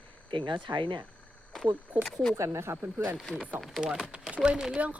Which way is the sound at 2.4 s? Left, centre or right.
Right.